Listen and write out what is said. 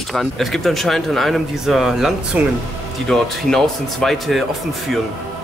Strand. Es gibt anscheinend an einem dieser Landzungen, die dort hinaus ins Weite offen führen,